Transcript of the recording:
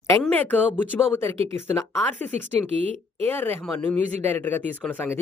Young maker Buchibabu తెరకెక్కిస్తున్న RC16 కి AR Rahman ను music director గా తీసుకున్న సంగతి.